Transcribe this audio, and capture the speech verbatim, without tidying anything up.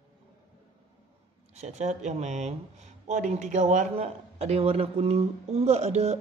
Sehat-sehat ya, Meng. Oh, ada yang tiga warna, ada yang warna kuning. Oh enggak, ada.